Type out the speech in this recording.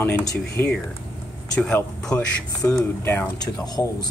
Into here to help push food down to the holes.